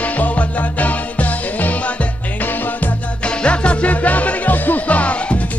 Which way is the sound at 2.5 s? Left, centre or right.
Left.